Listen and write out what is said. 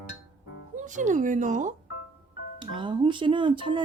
홍시는 왜 넣어? 아, 홍시는 천연.